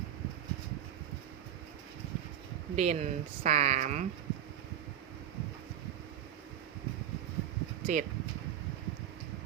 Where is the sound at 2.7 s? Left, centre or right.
Right.